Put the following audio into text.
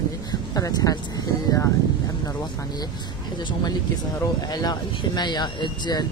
بطبيعة الحال تحية للأمن الوطني، حيت هما اللي كيسهروا على الحماية ديال.